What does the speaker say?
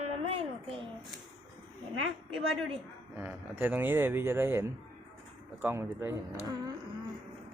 มันไม่ให้หนูเท เห็นไหมพี่บอสดูดิ เอาเทตรงนี้เลยพี่จะได้เห็น แล้วกล้องมันจะได้เห็นนะ อ๋อ